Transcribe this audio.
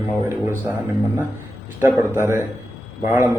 ಅವರೆಲ್ಲರೂ ಸಹ ನಿಮ್ಮನ್ನು ಇಷ್ಟಪಡ್ತಾರೆ. ಬಹಳ.